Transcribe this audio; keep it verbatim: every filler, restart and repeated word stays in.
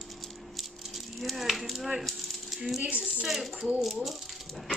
Yeah, these are like These are so cool.